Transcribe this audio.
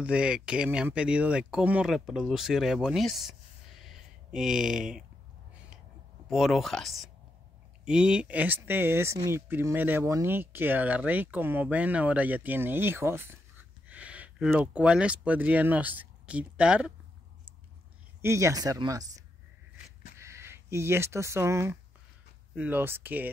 De que me han pedido de cómo reproducir ebonis por hojas. Y este es mi primer ebony que agarré y como ven ahora ya tiene hijos, lo cuales podríamos quitar y ya hacer más. Y estos son los que